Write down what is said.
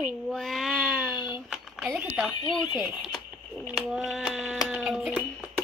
Wow. And look at the horses. Wow.